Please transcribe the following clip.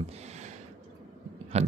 한